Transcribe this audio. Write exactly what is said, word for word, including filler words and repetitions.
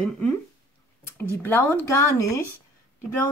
Die blauen gar nicht. Die blauen.